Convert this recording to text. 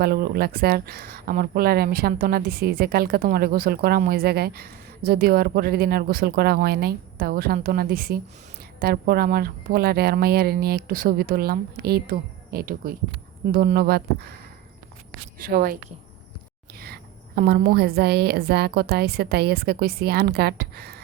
ভালো লাগছে। আর আমার পোলারে আমি সান্ত্বনা দিছি যে কালকে তোমারে গোসল করাম ওই জায়গায়, যদিও আর পরের দিন আর গোসল করা হয় নাই, তাও সান্ত্বনা দিছি। তারপর আমার পোলারে আর মাইয়ারে নিয়ে একটু ছবি তুললাম। এই তো এইটুকুই। ধন্যবাদ সবাইকে। আমার মোহে যা কথা আইছে তাই আজকে কইছি আনকাট।